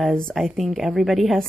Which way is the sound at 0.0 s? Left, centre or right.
Centre.